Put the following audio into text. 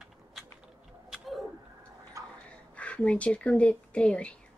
Mai încercăm de 3 ori.